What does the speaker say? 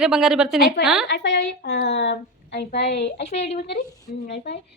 ಬಂಗಾರಿ, ಬರ್ತೀನಿ. ಹಾಂ. I five, I five, I five ಹೇಳಿ ಬಂಗಾರಿ. I five.